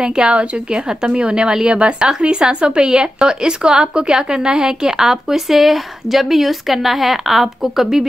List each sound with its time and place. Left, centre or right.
0.0 s a woman's voice: right